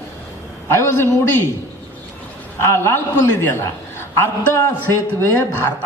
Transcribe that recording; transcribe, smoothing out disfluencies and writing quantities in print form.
I was in Udi. ಆ Lal full ಇದೆಯಲ್ಲ, ಅರ್ಧ ಸೇತುವೆ ಭಾರತ.